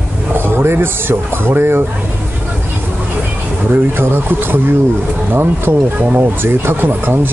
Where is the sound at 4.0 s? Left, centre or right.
Right.